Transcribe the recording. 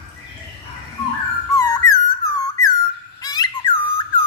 (no speech)